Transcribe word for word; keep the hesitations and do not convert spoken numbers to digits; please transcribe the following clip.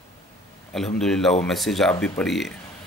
अल्हम्दुलिल्लाह, वो मैसेज आप भी पढ़िए।